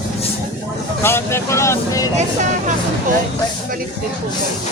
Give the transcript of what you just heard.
Eh, sa hapon po, balik din po kayo.